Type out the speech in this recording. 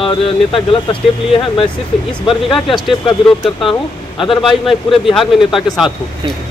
और नेता गलत स्टेप लिए हैं। मैं सिर्फ इस बरबीघा के स्टेप का विरोध करता हूं, अदरवाइज मैं पूरे बिहार में नेता के साथ हूं।